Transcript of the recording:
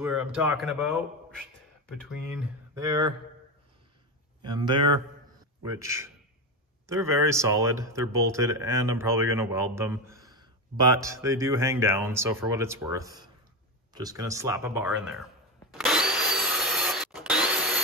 Where I'm talking about, between there and there, which they're very solid, they're bolted, and I'm probably gonna weld them, but they do hang down, so for what it's worth, just gonna slap a bar in there.